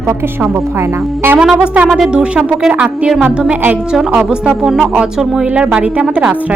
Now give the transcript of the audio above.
পক্ষে সম্ভব হয় না। এমন অবস্থায় আমাদের দূর সম্পর্কের আত্মীয়র মাধ্যমে একজন অবস্থাপন্ন অচল মহিলার বাড়িতে আমাদের আশ্রয়।